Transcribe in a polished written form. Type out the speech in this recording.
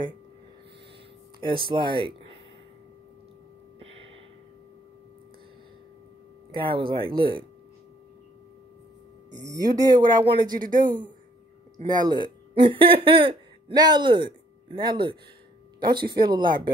It's like, God was like, look, you did what I wanted you to do. Now look. Now look. Now look. Don't you feel a lot better?